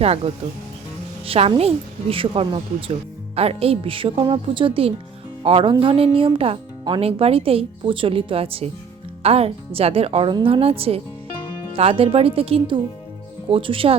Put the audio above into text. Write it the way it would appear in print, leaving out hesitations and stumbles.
স্বাগত। সামনেই বিশ্বকর্মা পুজো, আর এই বিশ্বকর্মা পুজোর দিন অরন্ধনের নিয়মটা অনেক বাড়িতেই প্রচলিত আছে। আর যাদের অরন্ধন আছে তাদের বাড়িতে কিন্তু কচু শাক।